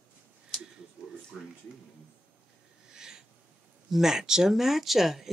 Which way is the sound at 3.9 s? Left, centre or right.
Centre.